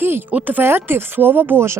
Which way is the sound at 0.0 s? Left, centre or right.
Right.